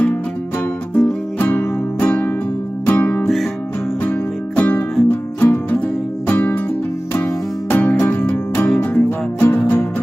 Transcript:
And we were walking on.